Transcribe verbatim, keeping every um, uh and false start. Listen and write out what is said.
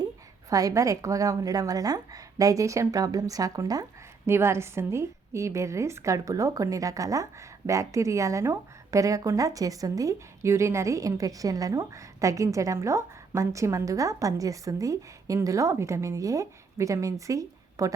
Fibre ఎక్కువగా ఉండడం వలన డైజెషన్ ప్రాబ్లమ్స్ రాకుండా నివారిస్తుంది. ఈ బెర్రీస్ కడుపులో కొన్ని రకాల బ్యాక్టీరియాలను పెరగకుండా చేస్తుంది. యూరినరీ ఇన్ఫెక్షన్లను తగ్గించడంలో మంచి మందుగా పనిచేస్తుంది. ఇందులో vitamin A, vitamin C, పొటా.